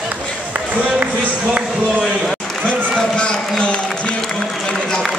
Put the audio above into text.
5 ist Comploj, fünfter Partner, und hier kommt, meine Damen.